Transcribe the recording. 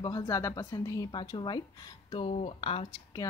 बहुत ज़्यादा पसंद है ये पाँचों वाइप। तो आज।